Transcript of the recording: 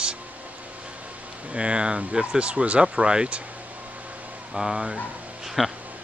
And if this was upright,